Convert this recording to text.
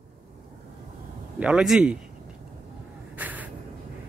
Đéo nói gì.